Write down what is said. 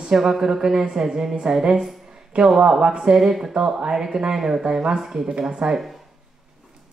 小学6年生12歳です。今日は惑星ループと I Like Nine を歌います。聴いてください。